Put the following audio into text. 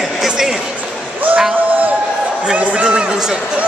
It's in. Out. Then what we do, we move something.